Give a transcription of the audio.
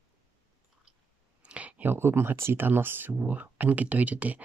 Hier oben hat sie dann noch so angedeutete.